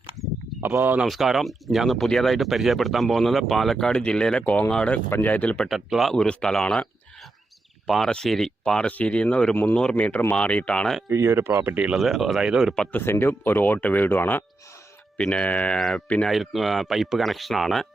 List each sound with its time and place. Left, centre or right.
0.6 s speech: right
1.0 s speech: centre
5.0 s speech: left
5.6 s speech: centre
7.9 s speech: centre
11.1 s speech: right
11.9 s speech: centre
12.9 s speech: left
16.2 s speech: centre